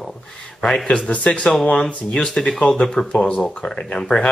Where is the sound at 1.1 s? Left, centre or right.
Left.